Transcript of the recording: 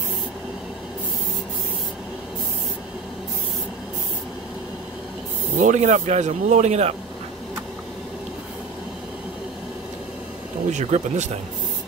Loading it up, guys. I'm loading it up. Don't lose your grip on this thing.